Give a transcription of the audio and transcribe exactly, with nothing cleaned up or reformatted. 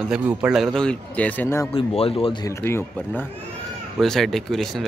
मतलब कि ऊपर लग रहा था जैसे ना कोई बॉल वॉल हिल रही है ऊपर ना, वो साइड डेकोरेशन।